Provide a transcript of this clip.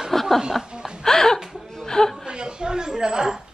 시원한 데다가.